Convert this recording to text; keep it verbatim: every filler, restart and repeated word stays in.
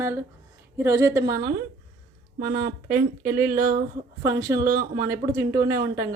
ఈరోజైతే మనం మన పెళ్ళిళ్ళో ఫంక్షన్లో మనం ఎప్పుడు తింటూనే ఉంటాం.